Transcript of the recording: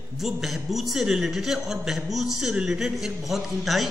वो बहबूद से रिलेटेड है और बहबूद से रिलेटेड एक बहुत इंतहाई।